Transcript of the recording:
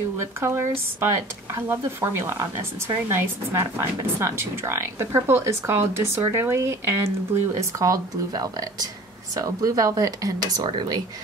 Lip colors, but I love the formula on this. It's very nice, it's mattifying, but it's not too drying. The purple is called Disorderly and the blue is called Blue Velvet. So Blue Velvet and Disorderly.